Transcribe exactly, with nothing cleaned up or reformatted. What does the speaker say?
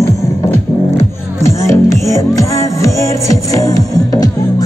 Планета вертится.